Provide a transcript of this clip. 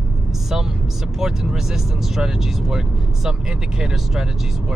Some support and resistance strategies work, some indicator strategies work.